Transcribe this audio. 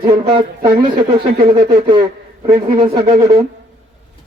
झेलबाद चांगलं क्षेत्ररक्षण केलं जातं इथे फ्रेंड्स इलेव्हन संघाकडून.